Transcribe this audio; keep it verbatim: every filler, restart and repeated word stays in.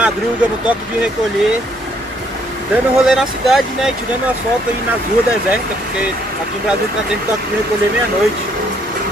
Madruga, no toque de recolher, dando rolê na cidade, né? E tirando uma foto aí nas ruas desertas, porque aqui em Brasília tá tendo toque de recolher meia-noite.